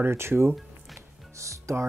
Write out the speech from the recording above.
Order to start.